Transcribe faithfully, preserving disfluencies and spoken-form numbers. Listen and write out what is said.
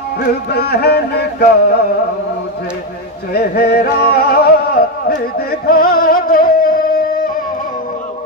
बहन का मुझे चेहरा दिखा दो।